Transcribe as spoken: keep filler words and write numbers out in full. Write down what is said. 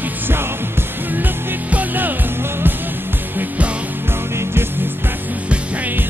Some looking for love. They come running just as fast as they can.